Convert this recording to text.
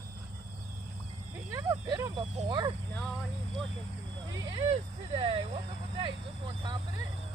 He's never bit him before. No, he's looking to though. He is today. What's up with that? He's just more confident?